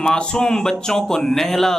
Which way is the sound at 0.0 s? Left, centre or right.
Centre.